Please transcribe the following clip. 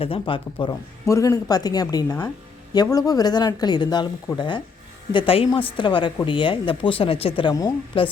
தான் பார்க்க போகிறோம். முருகனுக்கு பார்த்திங்க அப்படின்னா எவ்வளவோ விரத நாட்கள் இருந்தாலும் கூட இந்த தை மாதத்தில் வரக்கூடிய இந்த பூச நட்சத்திரமும் ப்ளஸ்